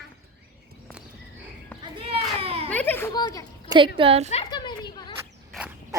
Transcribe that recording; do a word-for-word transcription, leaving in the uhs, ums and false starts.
Hadi. Mete topu al gel. Tekrar. Ver kamerayı bana.